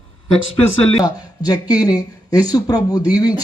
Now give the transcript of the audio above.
Especially. జక్కీని యేసు ప్రభు దీవించి.